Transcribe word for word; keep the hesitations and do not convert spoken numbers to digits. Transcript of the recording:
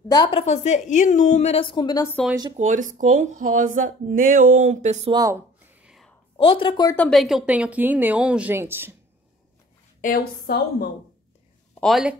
Dá pra fazer inúmeras combinações de cores com rosa neon, pessoal. Outra cor também que eu tenho aqui em neon, gente, é o salmão. Olha